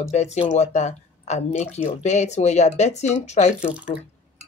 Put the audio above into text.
Bathing water and make your bed. When you are bathing, try to